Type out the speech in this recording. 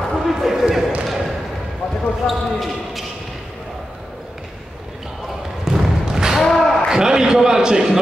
Kamil Kowalczyk.